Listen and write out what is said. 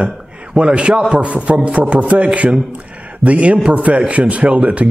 When I shot for perfection, the imperfections held it together.